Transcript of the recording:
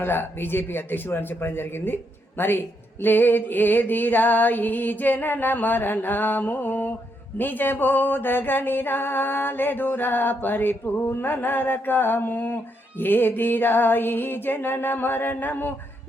BJP అధ్యక్షుడు అని చెప్పడం జరిగింది. మరి ఏదిరా ఈ జనన మరణము, నిజ బోధగని రాలెదురా పరిపూర్ణ నరకము. ఏదిరా ఈ జనన మరణము.